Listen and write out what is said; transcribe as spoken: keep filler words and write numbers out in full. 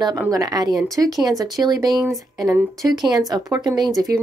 Up, I'm gonna add in two cans of chili beans and then two cans of pork and beans. If you've